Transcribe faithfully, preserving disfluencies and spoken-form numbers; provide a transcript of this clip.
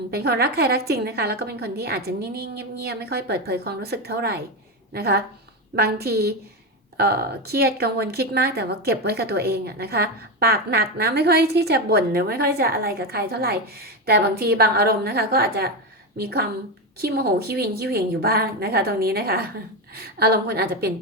เป็นคนรักใครรักจริงนะคะ แล้วก็เป็นคนที่อาจจะนิ่งๆเงียบๆไม่ค่อยเปิดเผยความรู้สึกเท่าไหร่นะคะ บางที เครียดกังวลคิดมากแต่ว่าเก็บไว้กับตัวเองอะนะคะ ปากหนักนะไม่ค่อยที่จะบ่นหรือไม่ค่อยจะอะไรกับใครเท่าไหร่ แต่บางทีบางอารมณ์นะคะ ก็อาจจะมีความขี้โมโหขี้วีนขี้เหวี่ยงอยู่บ้างนะคะ ตรงนี้นะคะ อารมณ์คุณอาจจะเปลี่ยน